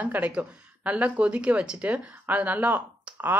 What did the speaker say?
கிடைக்கும். நல்லா கொதிக்க வச்சுட்டு அது நல்லா.